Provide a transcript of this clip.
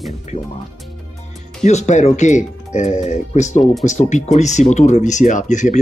Più umano. Io spero che questo piccolissimo tour vi sia